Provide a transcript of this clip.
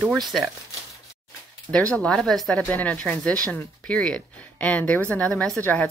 doorstep. There's a lot of us that have been in a transition period. And there was another message I had.